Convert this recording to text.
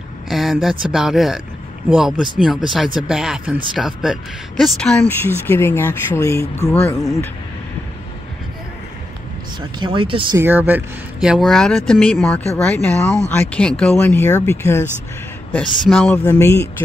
And that's about it. Well, you know, besides a bath and stuff. But this time she's getting actually groomed. So I can't wait to see her. But yeah, we're out at the meat market right now. I can't go in here because the smell of the meat.